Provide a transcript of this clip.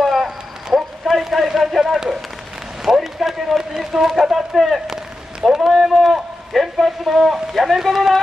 は国会解散じゃなく、森加計の真相を語って、お前も原発もやめることだ。